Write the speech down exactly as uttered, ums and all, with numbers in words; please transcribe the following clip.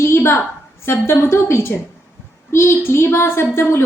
క్లీబ శబ్దముతో పిలిచెను. ఈ క్లీబా శబ్దములో.